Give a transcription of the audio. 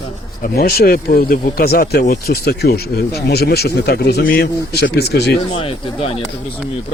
А можеш показати от цю статтю? Може, ми щось не так розуміємо? Ще підскажіть. Ви маєте дані, я так розумію.